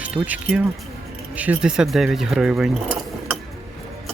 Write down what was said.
Штучки 69 гривень.